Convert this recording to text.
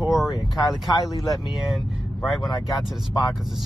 Tori and Kylie. Kylie let me in right when I got to the spot because as